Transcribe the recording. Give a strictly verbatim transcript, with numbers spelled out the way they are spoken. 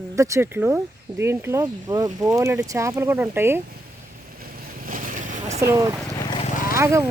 పెద్ద చెట్లు, దీంట్లో బో బోలెడు చేపలు కూడా ఉంటాయి. అసలు బాగా.